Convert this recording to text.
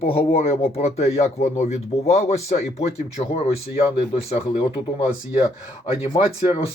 Поговоримо про те, як воно відбувалося, і потім чого росіяни досягли. Отут у нас є анімація.